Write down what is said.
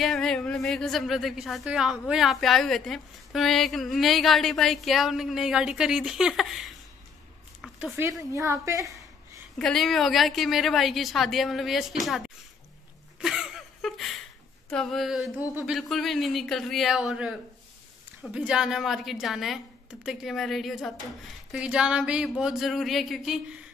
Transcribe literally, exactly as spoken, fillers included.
है मतलब मेरे कज़न ब्रदर की शादी, तो यहाँ वो यहाँ पे आए हुए थे, तो उन्होंने एक नई गाड़ी बाई किया, उन्होंने एक नई गाड़ी खरीदी है। तो फिर यहाँ पे गली में हो गया कि मेरे भाई की शादी है, मतलब यश की शादी। तो अब धूप बिल्कुल भी नहीं निकल रही है और अभी जाना है, मार्केट जाना है। तब तक के लिए मैं रेडी हो जाती हूँ, क्योंकि जाना भी बहुत ज़रूरी है, क्योंकि।